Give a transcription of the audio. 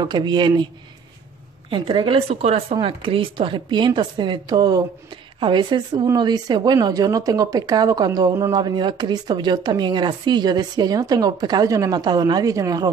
Lo que viene. Entréguele su corazón a Cristo, arrepiéntase de todo. A veces uno dice, bueno, yo no tengo pecado cuando uno no ha venido a Cristo. Yo también era así. Yo decía, yo no tengo pecado, yo no he matado a nadie, yo no he robado.